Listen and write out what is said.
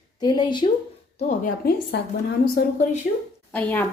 તે લઈશું. તો હવે આપણે શાક બનાવવાનું શરૂ કરીશું. અહીંયા.